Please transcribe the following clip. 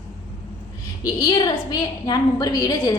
ഈ ഒരു റെസിപ്പി ഞാൻ മുമ്പൊരു വീഡിയോ ചെയ്തിട്ടുണ്ട്.